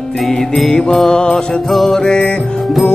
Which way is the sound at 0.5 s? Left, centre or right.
Centre.